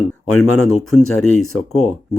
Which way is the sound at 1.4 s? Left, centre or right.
Left.